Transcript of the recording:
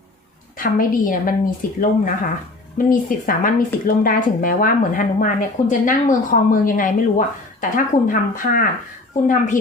ทำไม่ดีนะมันมีสิทธิ์ล่มนะคะ มันมีสิทธิ์สามารถมีสิทธิ์ล่มได้ถึงแม้ว่าเหมือนหนุมานเนี่ยคุณจะนั่งเมืองครองเมืองยังไงไม่รู้อะแต่ถ้าคุณทำพลาด คุณทำผิด